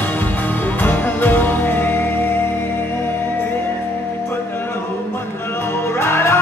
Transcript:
Put the load right.